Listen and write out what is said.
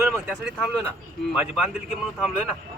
मग त्यासाठी थांबलोय ना, माझी बांधिलकी म्हणून थांबलोय ना.